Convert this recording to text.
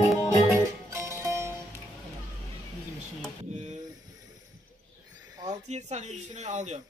Bizim işin 6-7 saniye üstüne alıyorum.